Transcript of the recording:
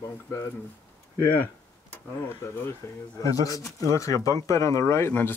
Bunk bed and Yeah. I don't know what that other thing is. It looks like a bunk bed on the right and then just